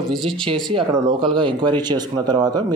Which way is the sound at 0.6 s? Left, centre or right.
Centre.